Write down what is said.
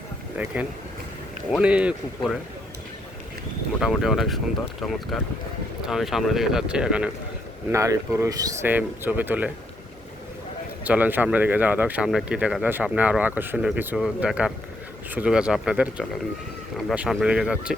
দেখেন অনেক উপরে, মোটামুটি অনেক সুন্দর চমৎকার। তো আমি সামনের দিকে যাচ্ছি, এখানে নারী পুরুষ সেম ছবি তোলে। চলেন সামনের দিকে যাওয়া যাক, সামনে কি দেখা যায়, সামনে আরও আকর্ষণীয় কিছু দেখার সুযোগ আছে আপনাদের। চলেন আমরা সামনের দিকে যাচ্ছি।